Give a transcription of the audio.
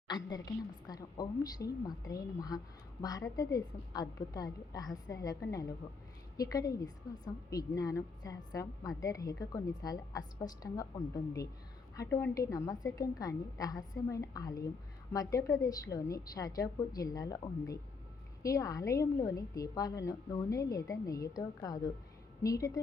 అందరికీ నమస్కారం. ఓం శ్రీ మాత్రే నమః. భారతదేశం అద్భుతాలు, రహస్యాలకు నెలవు. ఇక్కడ విశ్వాసం, విజ్ఞానం, శాస్త్రం మధ్య రేఖ కొన్నిసార్లు అస్పష్టంగా ఉంటుంది. అటువంటి నమ్మశక్యం కాని రహస్యమైన ఆలయం మధ్యప్రదేశ్లోని షాజాపూర్ జిల్లాలో ఉంది. ఈ ఆలయంలోని దీపాలను నూనె లేదా నెయ్యితో కాదు, నీటితో.